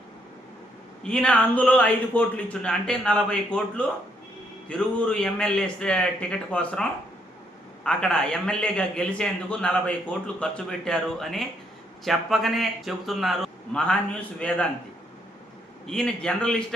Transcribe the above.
ఈయన అందులో 5 కోట్లు ఇచ్చిండు. అంటే 40 కోట్లు తిరువూరు ఎమ్మెల్యే టికెట్ కోసం అక్కడ ఎమ్మెల్యేగా గెలిచేందుకు 40 కోట్లు ఖర్చు పెట్టారు అని చెప్పకనే చెబుతున్నారు మహాన్యూస్ వేదాంతి. ఈయన జర్నలిస్ట్.